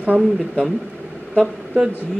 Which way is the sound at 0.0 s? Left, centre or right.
Right.